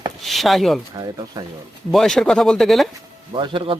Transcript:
শাহিওয়াল। হ্যাঁ, এটাও শাহিওয়াল। বয়সের কথা বলতে গেলে? বয়সের কথা।